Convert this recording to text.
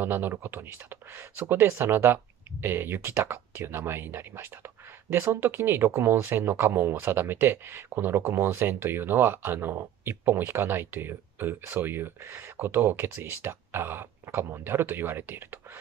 を名乗ることにしたと。そこで真田幸隆っていう名前になりましたと。で、その時に六文銭の家紋を定めて、この六文銭というのは、一歩も引かないという、そういうことを決意した家紋であると言われていると。